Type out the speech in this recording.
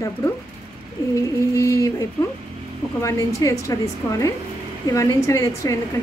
అప్పుడు ఈ వైపు ఒక 1 ఇంచ్ ఎక్స్ట్రా తీసుకోవాలి. ఈ 1 ఇంచ్ అనేది ఎక్స్ట్రా ఎందుకంటే